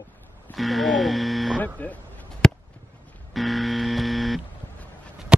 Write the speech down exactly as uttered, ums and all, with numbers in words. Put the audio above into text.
Oh, clipped it.